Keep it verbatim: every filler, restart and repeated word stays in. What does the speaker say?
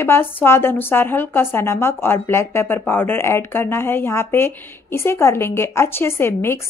बाद स्वाद अनुसार हल्का सा नमक और black pepper powder add करना है। यहाँ पे इसे कर लेंगे अच्छे से मिक्स।